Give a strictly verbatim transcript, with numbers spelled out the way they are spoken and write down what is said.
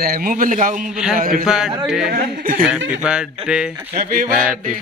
मुंह पे लगाओ, मुंह पे लगाओ। Happy birthday, happy birthday, happy.